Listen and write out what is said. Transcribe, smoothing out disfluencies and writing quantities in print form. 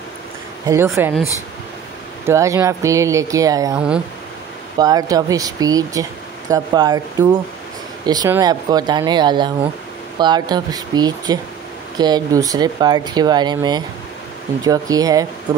Hello friends, तो आज मैं आपके लिए लेके आया हूँ part of speech का पार्ट 2। इसमें मैं आपको बताने वाला हूँ part of speech के दूसरे पार्ट के बारे में, जो कि है।